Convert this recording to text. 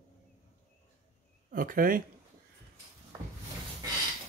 Okay.